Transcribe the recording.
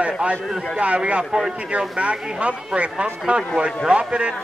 Eyes to the sky. We got 14-year-old Maggie Humphrey from Kirkwood dropping in.